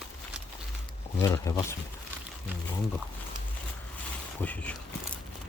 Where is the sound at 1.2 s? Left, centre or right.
Centre.